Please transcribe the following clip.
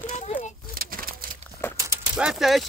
بس.